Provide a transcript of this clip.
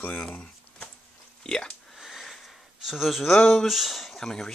Bloom. Yeah. So those are those. Coming over